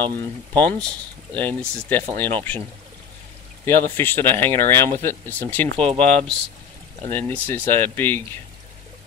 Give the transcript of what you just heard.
ponds, then this is definitely an option. The other fish that are hanging around with it is some tinfoil barbs, and then this is a big